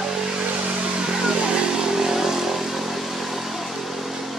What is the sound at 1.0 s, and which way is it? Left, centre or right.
Vehicle, centre.